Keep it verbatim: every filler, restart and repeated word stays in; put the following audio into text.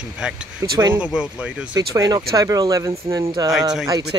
Pact between with all the world leaders between October eleventh and uh, eighteenth.